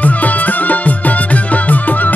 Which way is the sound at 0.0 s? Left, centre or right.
Left.